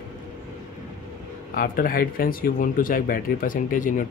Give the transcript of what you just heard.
After hide friends, you want to check battery percentage in your